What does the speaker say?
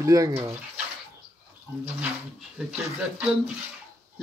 Biliyorsun ya. Çekirdekten.